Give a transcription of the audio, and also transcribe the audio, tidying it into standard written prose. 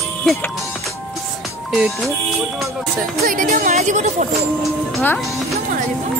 এইটো। এটা দিয়েও মারা যাব তো ফটো। হা। মারা যাব।